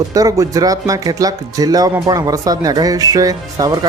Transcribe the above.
ઉત્તર ગુજરાતના કેટલાક જિલ્લાઓમાં પણ વરસાદની આગાહી છે. સાબરકાંઠા.